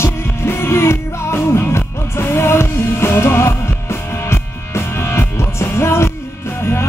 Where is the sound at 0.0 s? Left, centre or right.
Left.